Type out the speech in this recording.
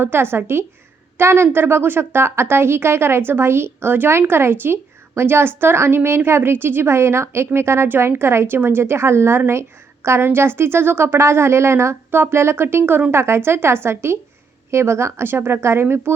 त्यासाठी. त्यानंतर बघू शकता आता ही काय करायचं, बाही जॉईंट करायची, म्हणजे अस्तर आणि मेन फॅब्रिकची जी बाही आहे ना एकमेकांना जॉईंट करायची, म्हणजे ते हलणार नाही. कारण जास्तीचा जो कपडा झालेला आहे ना तो आपल्याला कटिंग करून टाकायचा आहे त्यासाठी. हे बघा अशा प्रकारे मी.